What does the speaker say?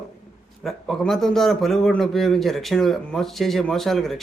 ఒక మతం ద్వారా పలుకుబడిని ఉపయోగించి రక్షణ చేసే మోసాలకు రక్షణ.